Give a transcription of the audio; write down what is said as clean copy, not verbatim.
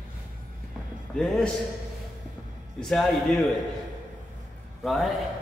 This is how you do it, right?